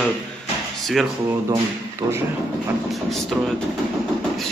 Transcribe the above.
Сверху дом тоже отстроят.